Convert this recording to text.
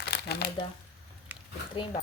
നമ്മളിതാ ഇത്രയും.